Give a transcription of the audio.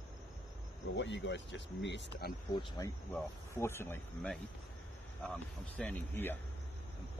Well, what you guys just missed, unfortunately, well, fortunately for me, I'm standing here and